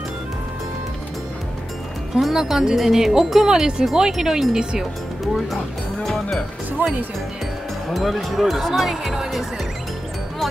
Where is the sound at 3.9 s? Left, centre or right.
Centre.